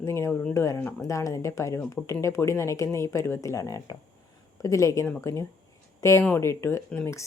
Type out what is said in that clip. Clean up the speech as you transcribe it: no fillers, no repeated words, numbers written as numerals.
ഇതിങ്ങനെ ഉരുണ്ട് വരണം. ഇതാണ് ഇതിന്റെ പരുവം. പുട്ടിന്റെ പൊടി നനയ്ക്കുന്ന ഈ പരുവത്തിലാണ് കേട്ടോ. അപ്പോൾ ഇതിലേക്ക് നമുക്കിനി തേങ്ങ കൂടി ഇട്ട് ഒന്ന് മിക്സ്.